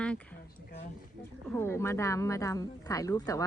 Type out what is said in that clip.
ก โอ้โห มาดาม มาดามถ่ายรูปแต่ว่า